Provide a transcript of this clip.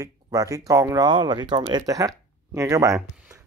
Và cái con đó là cái con ETH nha các bạn.